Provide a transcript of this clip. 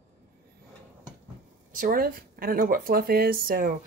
Sort of. I don't know what fluff is, so.